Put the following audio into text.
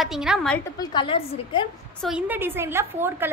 பார்த்தீங்கன்னா multiple colours இருக்குது. So இந்த டிசைனில் 4 கலர்.